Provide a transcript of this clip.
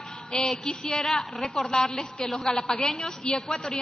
Quisiera recordarles que los galapagueños y ecuatorianos.